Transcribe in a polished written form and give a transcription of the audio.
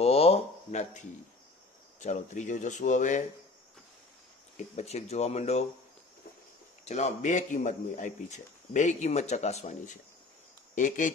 નથી. ચાલો, ત્રીજો જશું હવે. એક પછી એક જોવા માંડો. ચલો, બે કિંમત આપી છે, બે કિંમત ચકાસવાની છે. એક.